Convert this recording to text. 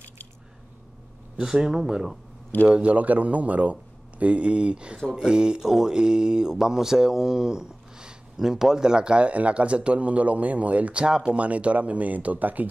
Yo soy un número. Yo lo que era un número. Y vamos a ser un... No importa, en la cárcel todo el mundo es lo mismo. El Chapo, manito, ahora mismito, está aquí.